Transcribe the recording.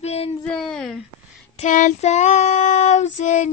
Been there 10,000.